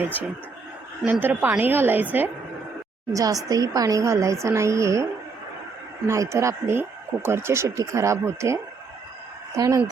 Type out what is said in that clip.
नंतर पाणी घालायचं आहे. जास्तही पाणी घालायचं नाही आहे, नाहीतर आपली कुकरची शिट्टी खराब होते. त्यानंतर.